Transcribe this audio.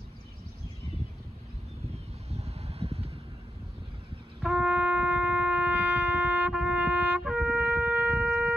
(no speech)